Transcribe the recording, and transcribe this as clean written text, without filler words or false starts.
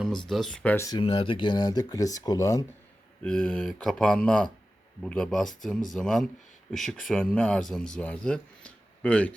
Da Süper Slim'lerde genelde klasik olan kapanma, burada bastığımız zaman ışık sönme arızamız vardı. Böylelikle.